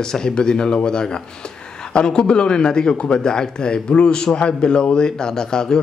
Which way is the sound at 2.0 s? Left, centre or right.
Left.